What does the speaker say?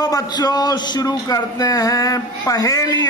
बच्चों शुरू करते हैं पहेली।